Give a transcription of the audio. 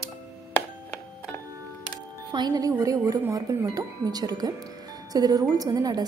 Finally ஒரே ஒரு marble மட்டும் மிச்சம் இருக்குது. ஸோ இதோட ரூல்ஸ் வந்து நான்.